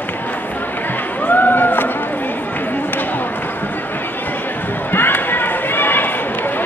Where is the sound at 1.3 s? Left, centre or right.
Left.